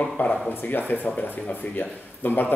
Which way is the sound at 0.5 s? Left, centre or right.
Left.